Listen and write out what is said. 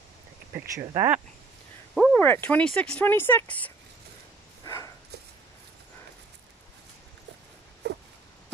Take a picture of that. Ooh, we're at 2626.